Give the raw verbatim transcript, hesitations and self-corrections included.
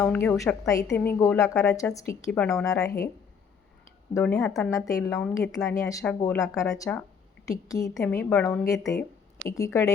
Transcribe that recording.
लावून घेऊ शकता. इथे मी गोल आकाराच्याच टिक्की बनवणार आहे. दोन्ही हातांना तेल लावून घेतलं आणि अशा गोल आकाराच्या टिक्की इथे मी बनवून घेते. एकीकडे.